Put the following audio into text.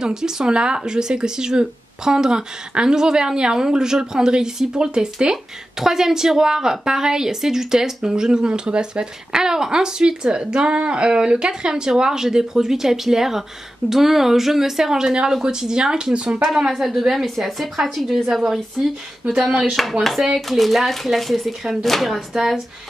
Donc ils sont là, je sais que si je veux prendre un nouveau vernis à ongles, je le prendrai ici pour le tester. Troisième tiroir, pareil, c'est du test, donc je ne vous montre pas, c'est pas très... Alors ensuite, dans le quatrième tiroir, j'ai des produits capillaires dont je me sers en général au quotidien, qui ne sont pas dans ma salle de bain, mais c'est assez pratique de les avoir ici, notamment les shampoings secs, les laques, la CC crème de Kérastase.